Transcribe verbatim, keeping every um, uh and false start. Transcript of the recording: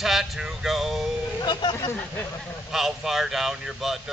Tattoo go? How far down your butt?